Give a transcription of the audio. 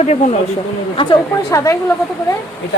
1500। আচ্ছা, উপরে সাদা এগুলো কত করে? এটা।